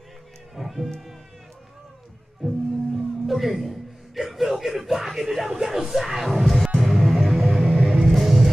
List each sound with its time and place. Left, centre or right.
0.6 s music: centre
2.4 s music: centre